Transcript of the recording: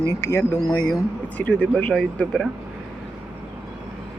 Я думаю, ці люди бажають добра.